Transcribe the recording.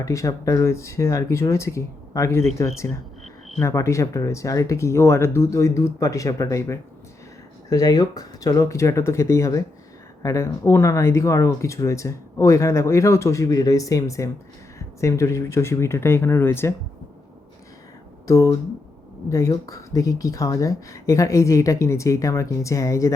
পাটিসাপটা রয়েছে, আর কিছু রয়েছে কি? আর কিছু দেখতে পাচ্ছি না। না, পাটিসাপটা রয়েছে। আর এটা কি? ও, একটা দুধ, ওই দুধ পাটিসাপটা টাইপের। তো যাই হোক, চলো কিছু একটা তো খেতেই হবে। একটা, ও না না, এদিকেও আরও কিছু রয়েছে। ও এখানে দেখো, এটাও চষি পিঠেটা, ওই same same same চষি পিঠাটাই এখানে রয়েছে। তো যাই হোক, দেখি কি খাওয়া যায় এখানে। এই যে এটা কিনেছি, এইটা আমরা কিনেছি, হ্যাঁ এই যে।